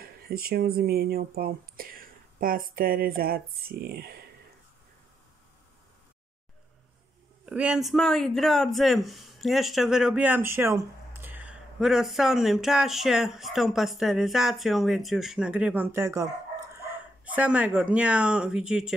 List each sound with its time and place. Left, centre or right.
0.0 s speech: right
7.4 s a man's voice: centre